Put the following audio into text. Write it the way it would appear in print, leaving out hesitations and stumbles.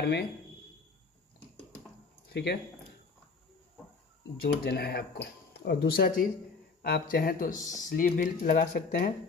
में, ठीक है, जोड़ देना है आपको। और दूसरा चीज़, आप चाहें तो स्लीव भी लगा सकते हैं।